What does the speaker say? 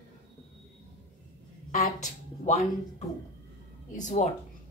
At 1, 2 is what?